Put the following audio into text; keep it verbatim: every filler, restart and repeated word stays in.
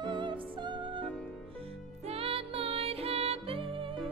Love song that might have been.